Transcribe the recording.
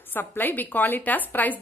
Supply. We call it as price.